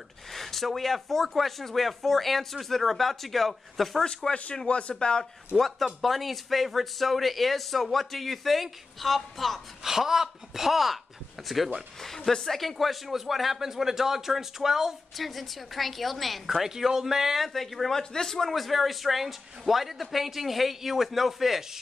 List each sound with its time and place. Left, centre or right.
0.3 s speech: centre
4.0 s speech: centre
5.9 s speech: centre
9.8 s speech: centre
12.0 s speech: centre
18.5 s speech: centre